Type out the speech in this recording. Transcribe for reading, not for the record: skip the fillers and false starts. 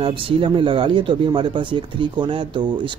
अब सील हमने लगा लिया, तो अभी हमारे पास एक 3 कोना है, तो इस।